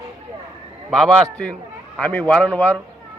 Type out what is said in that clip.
बाबा असतील, आम्ही वारंवार.